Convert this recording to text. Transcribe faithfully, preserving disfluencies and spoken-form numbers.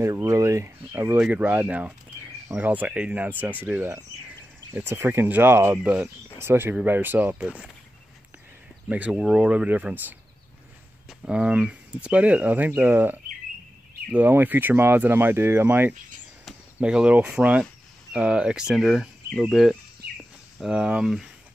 Made it really a really good ride now. It only costs like eighty-nine cents to do that. It's a freaking job, but especially if you're by yourself, but it makes a world of a difference. Um, that's about it. I think the the only future mods that I might do, I might make a little front uh, extender a little bit. Um,